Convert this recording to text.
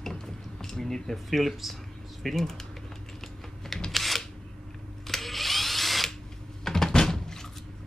We need the Phillips fitting.